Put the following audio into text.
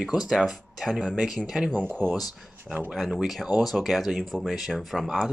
Because they are making telephone calls, and we can also gather information from other.